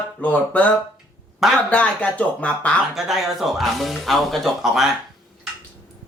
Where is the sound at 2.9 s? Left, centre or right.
Centre.